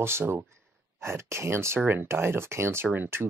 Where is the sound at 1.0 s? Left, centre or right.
Right.